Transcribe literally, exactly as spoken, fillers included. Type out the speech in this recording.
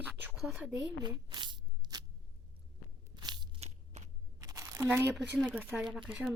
Çikolata değil mi? Bunların yapılışını da göstereceğim arkadaşlar.